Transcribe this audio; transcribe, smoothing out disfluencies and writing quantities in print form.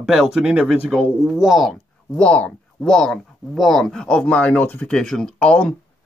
Bell, turning every single one of my notifications on.